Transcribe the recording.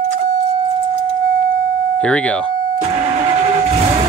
Here we go.